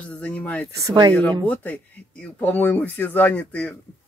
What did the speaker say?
Занимается своей работой, и, по-моему, все заняты.